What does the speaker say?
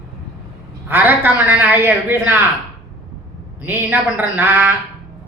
அரக்கமன்னன் ஆகிய விபீஷணா, நீ என்ன பண்ணுறன்னா,